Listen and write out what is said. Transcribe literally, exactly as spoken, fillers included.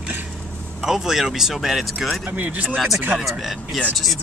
Hopefully it'll be so bad it's good. I mean, just look at the and not so bad it's cover. bad. Yeah, just It's, it's